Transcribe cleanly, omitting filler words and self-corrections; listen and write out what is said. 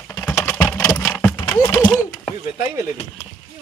We betai bele di.